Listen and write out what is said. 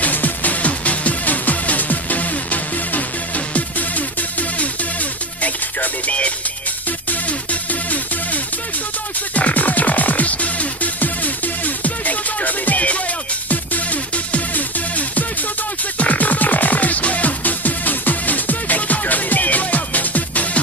Make some noise for Dave Graham. Make some noise for Dave Graham. Make some noise for Dave Graham. Make some noise for Dave Graham.